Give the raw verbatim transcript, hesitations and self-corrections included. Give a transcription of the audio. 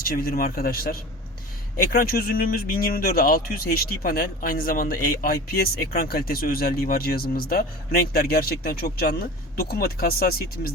Seçebilirim arkadaşlar. Ekran çözünürlüğümüz bin yirmi dörde altı yüz H D panel. Aynı zamanda I P S ekran kalitesi özelliği var cihazımızda. Renkler gerçekten çok canlı. Dokunmatik hassasiyetimiz